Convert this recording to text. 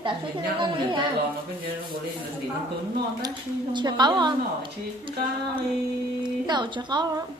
Chỉ có không? Đâu chỉ có.